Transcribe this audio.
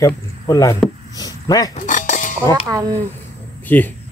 ครับ คนละอัน มา คนละอัน พี่